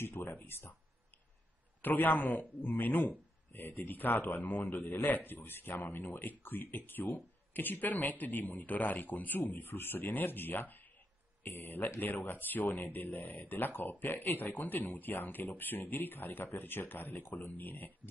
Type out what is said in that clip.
Cucitura a vista. Troviamo un menu dedicato al mondo dell'elettrico che si chiama menu EQ, che ci permette di monitorare i consumi, il flusso di energia, l'erogazione della coppia e tra i contenuti anche l'opzione di ricarica per ricercare le colonnine.